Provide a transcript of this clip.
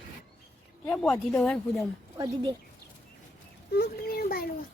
એટલે બોધી દો હેડ ફુદામાં. બોધી દે.